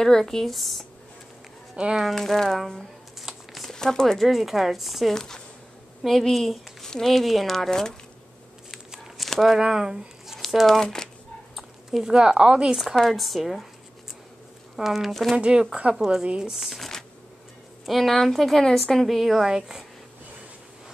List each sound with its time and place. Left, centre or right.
0.0 s speech: centre
2.0 s speech: centre
3.2 s a sound: centre
3.7 s speech: centre
4.2 s speech: centre
5.1 s speech: centre
9.2 s a sound: centre
9.6 s speech: centre
10.8 s speech: centre
12.0 s speech: centre
12.7 s speech: centre
14.8 s speech: centre
15.3 s a woman's voice: centre
19.0 s speech: centre